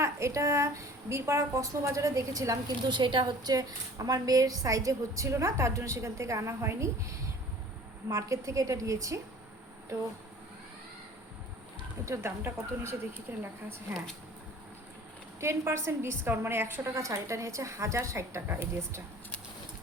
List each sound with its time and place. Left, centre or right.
0.0 s a woman's voice: right
2.9 s a woman's voice: right
8.0 s a woman's voice: right
12.0 s a woman's voice: right
15.4 s a woman's voice: right
16.9 s a woman's voice: right